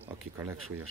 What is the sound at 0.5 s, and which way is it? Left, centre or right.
Speech, right.